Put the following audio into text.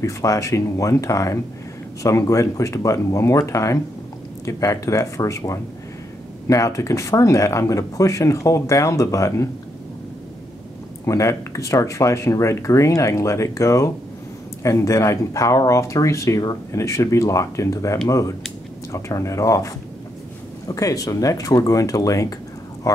Be flashing one time. So I'm going to go ahead and push the button one more time, get back to that first one. Now to confirm that, I'm going to push and hold down the button. When that starts flashing red-green, I can let it go, and then I can power off the receiver, and it should be locked into that mode. I'll turn that off. Okay, so next we're going to link our